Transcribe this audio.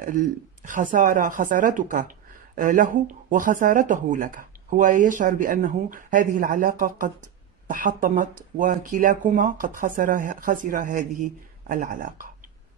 خسارتك له وخسارته لك. هو يشعر بأنه هذه العلاقة قد تحطمت وكلاكما قد خسر هذه العلاقة.